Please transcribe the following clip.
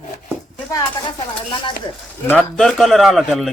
हे पहा आता कसा लागला नादर. नादर कलर आला त्याला.